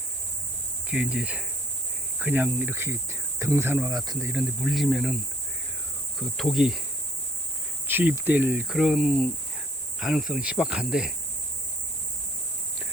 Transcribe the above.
이게 이제 그냥 이렇게 등산화 같은데 이런 데 물리면은 그 독이 주입될 그런 가능성이 희박한데.